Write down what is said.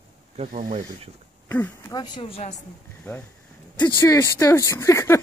Как вам моя прическа? Вообще ужасно. Да? Ты что, я считаю, очень прекрасно.